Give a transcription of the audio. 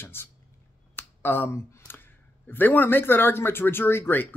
If they want to make that argument to a jury, great.